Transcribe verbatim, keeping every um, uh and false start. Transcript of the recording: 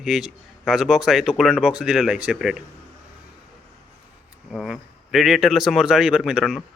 हे हा जो बॉक्स आहे तो कुलंट बॉक्स दिलेला आहे सेपरेट. रेडिएटरला समोर जाळी आहे बरं मित्रांनो.